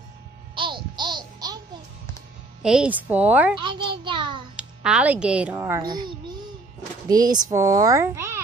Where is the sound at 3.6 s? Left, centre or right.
Centre.